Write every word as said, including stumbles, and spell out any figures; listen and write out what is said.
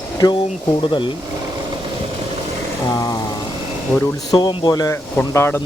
ഏറ്റവും കൂടുതൽ ഒരു ഉത്സവം പോലെ കൊണ്ടാടുന്ന.